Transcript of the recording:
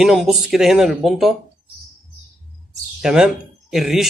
هنا نبص كده هنا للبنطه، تمام. الريشة.